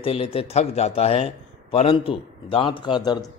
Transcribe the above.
लेते लेते थक जाता है, परंतु दांत का दर्द।